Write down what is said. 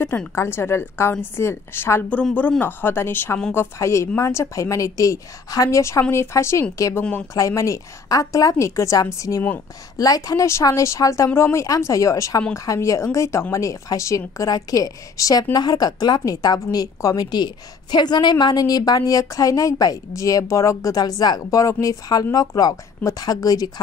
Cultural Council sal brum brum no hodani samungo phaiwi manjak phaimani tei hamya samungni phasing kebengmung khlaimani a club ni kwcham sinimung. Laithanai salnwi saltam romwi amchaio samung hamya wngwi tongmani phasing kwrak khe sep naharkha club ni tabukni committee. Phekjaknai manwini baniya khlainai bai je borok gwdaljak borokni phalnok rok mwthagwi rikha.